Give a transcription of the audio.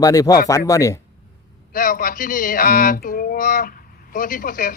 บัดนี้พ่อฝันบ่นี่ แล้วบัดที่นี่ตัวที่พ่อเสริฐ